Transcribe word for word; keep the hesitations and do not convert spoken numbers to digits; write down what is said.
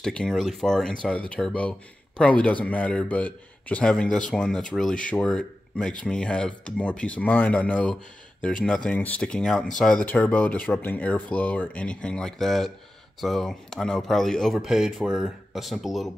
Sticking really far inside of the turbo. Probably doesn't matter, but just having this one that's really short makes me have more peace of mind. I know there's nothing sticking out inside the turbo, disrupting airflow or anything like that. So I know probably overpaid for a simple little